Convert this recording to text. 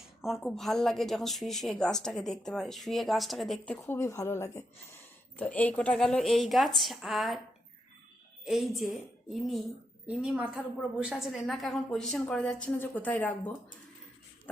আমার খুব ভালো লাগে যখন শুয়ে শুয়ে গাছটাকে দেখতে পাই, শুয়ে গাছটাকে দেখতে খুবই ভালো লাগে। তো এই কটা গেল এই গাছ। আর এই যে ইনি মাথার উপরে বসে আছেন, এনাকে এখন পজিশন করা যাচ্ছে না যে কোথায় রাখবো।